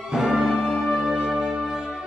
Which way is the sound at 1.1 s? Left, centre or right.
Centre.